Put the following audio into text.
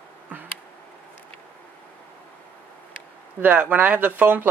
That when I have the phone